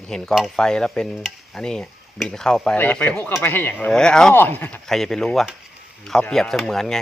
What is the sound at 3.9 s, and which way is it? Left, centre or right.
Speech, centre.